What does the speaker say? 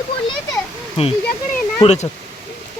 बोलले ते तुझ्याकडे ना. पुढे चल.